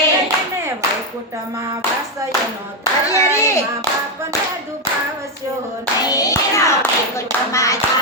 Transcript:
એને વૈકુંઠમાં વાસ એનો થાય, મા બાપને દુભાવશો નહીં. એનો વૈકુંઠમાં.